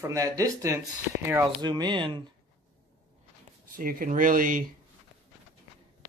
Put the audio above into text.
From that distance, here I'll zoom in so you can really